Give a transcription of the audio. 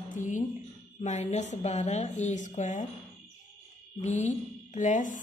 3 minus 12 a square b plus।